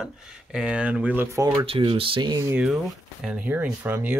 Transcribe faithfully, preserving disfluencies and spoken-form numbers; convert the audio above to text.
And we look forward to seeing you and hearing from you.